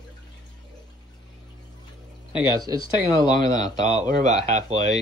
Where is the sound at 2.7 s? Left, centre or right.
Centre.